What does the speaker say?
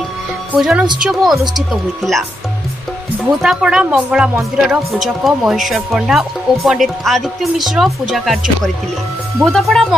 ପୂଜନୋତ୍ସବ ଅନୁଷ୍ଠିତ ହୋଇଥିଲା। ଭୂତାପଡ଼ା ମଙ୍ଗଳା ମନ୍ଦିରର ପୂଜକ ମହେଶ୍ୱର ପଣ୍ଡା ଓ ପଣ୍ଡିତ ଆଦିତ୍ୟ ମିଶ୍ର ପୂଜା କାର୍ଯ୍ୟ କରିଥିଲେ। ଭୂତାପଡ଼ା।